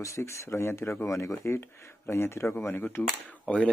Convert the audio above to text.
6 र यहाँतिरको भनेको 8 र यहाँतिरको भनेको 2। अब यसलाई।